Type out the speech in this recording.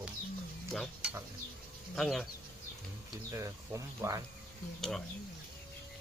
หยัง ผัก ผักหยัง กินแต่ขมหวาน อ๋อ